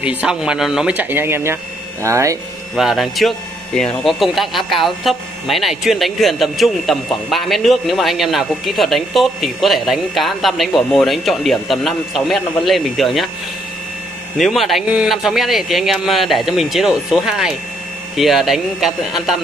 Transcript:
Thì xong mà nó mới chạy nha anh em nhá. Đấy, và đằng trước thì nó có công tắc áp cao áp thấp. Máy này chuyên đánh thuyền tầm trung, tầm khoảng 3 mét nước. Nếu mà anh em nào có kỹ thuật đánh tốt thì có thể đánh cá ăn tăm, đánh bỏ mồi, đánh chọn điểm tầm 5-6 mét nó vẫn lên bình thường nhá. Nếu mà đánh 5-6 mét ấy, thì anh em để cho mình chế độ số 2 thì đánh cá ăn tăm.